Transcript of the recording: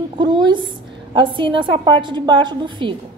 Cruz, assim, nessa parte de baixo do figo.